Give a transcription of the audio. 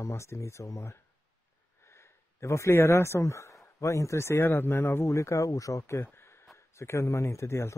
Tillsammans till midsommar. Det var flera som var intresserade, men av olika orsaker så kunde man inte delta.